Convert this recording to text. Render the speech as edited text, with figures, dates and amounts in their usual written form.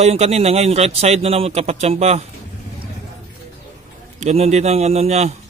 Yung kanina, ngayon right side na naman kapachamba. Ganun din ang ano niya.